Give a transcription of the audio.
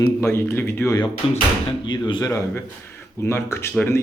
Bununla ilgili video yaptım zaten. İyi de Özer abi. Bunlar kıçlarını